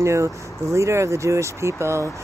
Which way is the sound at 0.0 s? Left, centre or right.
Right.